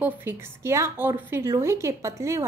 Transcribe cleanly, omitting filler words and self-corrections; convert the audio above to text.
को फिक्स किया और फिर लोहे के पतले।